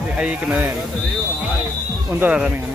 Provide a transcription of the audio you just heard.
Ahí que me den $1 también.